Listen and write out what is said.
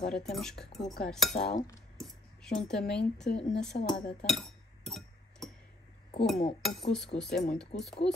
Agora temos que colocar sal juntamente na salada, tá? Como o cuscuz é muito cuscuz.